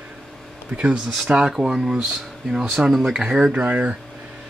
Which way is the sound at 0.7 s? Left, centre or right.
Right.